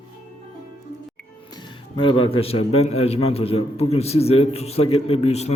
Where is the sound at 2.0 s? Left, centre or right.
Left.